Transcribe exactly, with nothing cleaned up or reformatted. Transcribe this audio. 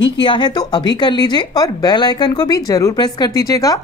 किया है तो अभी कर लीजिए और बेल आइकन को भी जरूर प्रेस कर दीजिएगा।